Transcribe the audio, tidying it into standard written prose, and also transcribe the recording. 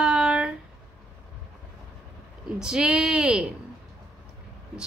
J.